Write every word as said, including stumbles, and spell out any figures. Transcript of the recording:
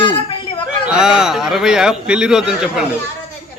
ఆ, అరవై పెళ్లి రోజు అని చెప్పండి.